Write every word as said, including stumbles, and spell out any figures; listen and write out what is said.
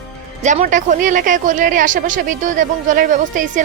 যেমনটা খনি এলাকায় কলিয়ারি আশেপাশে বিদ্যুৎ এবং জলের ব্যবস্থা ইসিএল।